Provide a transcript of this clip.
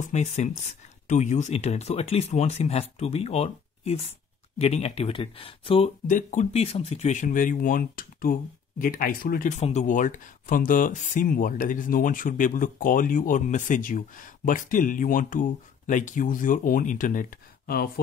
My SIMs to use internet. So at least one SIM has to be or is getting activated. So there could be some situation where you want to get isolated from the world, from the SIM world, that is, no one should be able to call you or message you, but still you want to like use your own internet. For